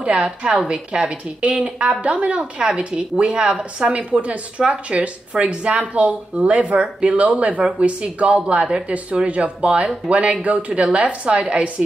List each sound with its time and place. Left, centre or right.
0.0 s a woman's voice: right
3.9 s a woman's voice: right